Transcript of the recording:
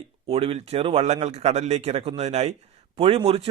ഒടുവിൽ ചെറുവള്ളങ്ങൾക്ക് കടലിലേക്ക് ഇറക്കുന്നതിനായി പൊഴി മുറിച്ചു.